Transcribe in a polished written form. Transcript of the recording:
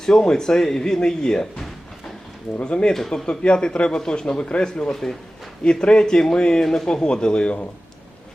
Сьомий — це він і є. Розумієте? Тобто п'ятий треба точно викреслювати. І третій, ми не погодили його.